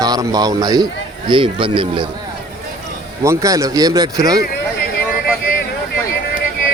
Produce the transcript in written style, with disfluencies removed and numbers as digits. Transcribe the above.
కారం బాగున్నాయి, ఏం ఇబ్బంది ఏం లేదు. వంకాయలు ఏం రేట్ ఫిరోజ్?